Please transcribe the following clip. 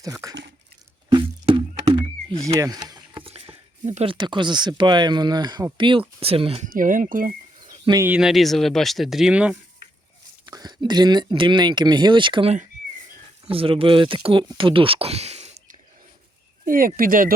Так. Є. Тепер тако засипаємо на опіл цими ялинкою. Ми її нарізали, бачите, дрібно, дрібненькими гілочками. Зробили таку подушку. І як піде.